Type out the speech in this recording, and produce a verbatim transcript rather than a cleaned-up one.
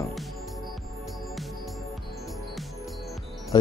അത്.